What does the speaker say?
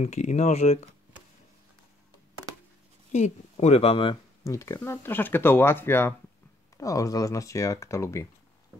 I nożyk. I urywamy nitkę. No troszeczkę to ułatwia. To już w zależności, jak to lubi.